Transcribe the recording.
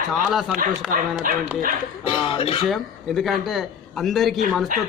చాలా సంతోషకరమైనటువంటి విషయం. ఎందుకంటే అందరికీ మనసుతో.